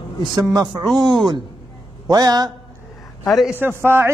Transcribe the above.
اسم مفعول. ويا أري اسم فاعل.